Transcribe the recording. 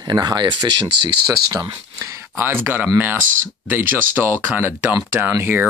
In a high efficiency system. I've got a mess. They just all kind of dump down here.